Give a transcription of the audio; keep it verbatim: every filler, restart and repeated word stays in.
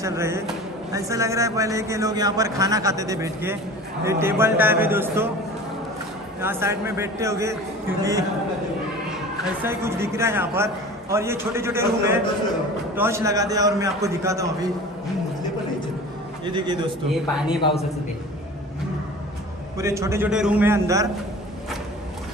चल रहे हैं। ऐसा लग रहा है पहले के लोग यहाँ पर खाना खाते थे बैठ के। ये टेबल टाइप है दोस्तों, यहाँ साइड में बैठते होंगे क्योंकि ऐसा ही कुछ दिख रहा है यहाँ पर। और ये छोटे छोटे रूम है, टॉर्च लगा दे और मैं आपको दिखाता हूँ अभी। ये देखिए दोस्तों, हे पाणी पावसाचं ते। पूरे छोटे छोटे रूम है अंदर।